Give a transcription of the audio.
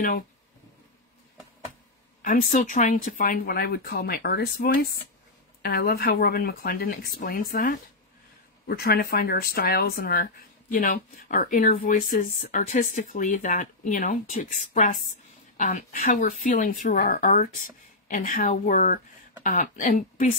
You know, I'm still trying to find what I would call my artist voice, and I love how Robin McClendon explains that. We're trying to find our styles and our, you know, our inner voices artistically that, you know, to express how we're feeling through our art and how we're, and